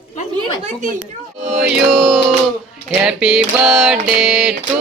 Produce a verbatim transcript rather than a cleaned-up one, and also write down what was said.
You happy birthday to.